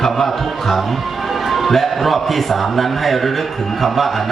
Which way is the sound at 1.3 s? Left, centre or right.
Centre.